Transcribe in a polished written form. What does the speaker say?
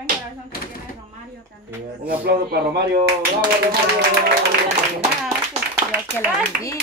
Corazón que tiene Romario también. Un aplauso para Romario. ¡Bravo, Romario! Gracias. Dios que lo bendiga.